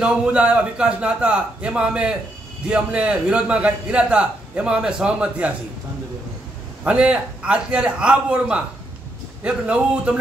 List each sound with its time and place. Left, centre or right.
0.0 s a man's voice: centre
6.8 s a man's voice: centre